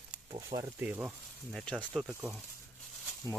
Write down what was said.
Пофартило. Не часто такого.